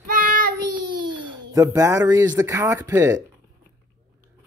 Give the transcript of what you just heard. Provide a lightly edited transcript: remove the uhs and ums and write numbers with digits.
Battery. The battery is the cockpit.